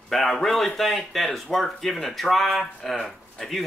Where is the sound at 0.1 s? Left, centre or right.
Centre.